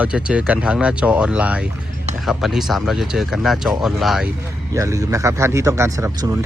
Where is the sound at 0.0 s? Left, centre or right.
Centre.